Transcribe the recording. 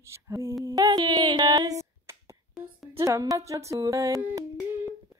Come out to.